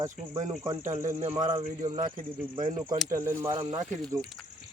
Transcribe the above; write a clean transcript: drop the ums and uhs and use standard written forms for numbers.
હસમુખભાઈનું content લઈને મેં મારા વિડીયો નાખી દીધું, ભાઈનું કન્ટેન્ટ લઈને મારામાં નાખી દીધું.